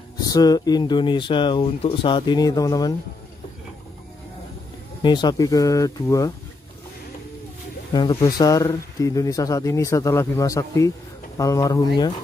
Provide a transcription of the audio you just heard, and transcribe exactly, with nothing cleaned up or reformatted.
se-Indonesia untuk saat ini teman-teman. Ini sapi kedua yang terbesar di Indonesia saat ini setelah Bima Sakti almarhumnya.